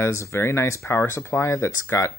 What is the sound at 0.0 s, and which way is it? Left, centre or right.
Speech, left.